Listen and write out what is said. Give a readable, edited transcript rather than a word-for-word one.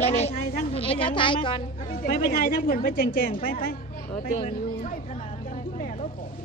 ถ่ายทั้งพุ่น ให้เขาถ่ายก่อน ไปถ่ายทั้งพุ่น ไปแจ้งๆ ไป ไป โอ้ แจ้งอยู่